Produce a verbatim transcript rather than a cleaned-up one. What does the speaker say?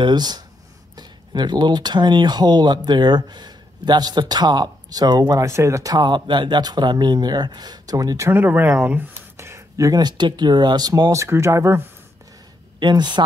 Is, and there's a little tiny hole up there. That's the top. So when I say the top, that, that's what I mean there. So when you turn it around, you're gonna stick your uh, small screwdriver inside.